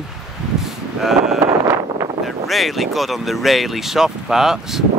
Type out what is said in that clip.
They're really good on the really soft parts.